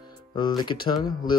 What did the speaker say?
Lickitung,